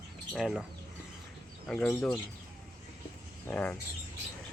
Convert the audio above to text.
Ayan o. Hanggang doon. Ayan.